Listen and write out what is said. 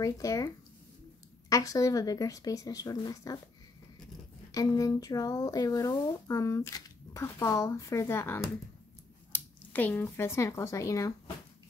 Right there. Actually, I have a bigger space, I sort of messed up. And then draw a little puffball for the thing for the Santa Claus hat, you know.